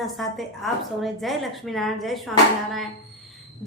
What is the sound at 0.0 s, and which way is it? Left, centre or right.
A woman's voice, centre.